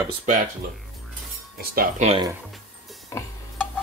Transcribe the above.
A spatula and stop playing.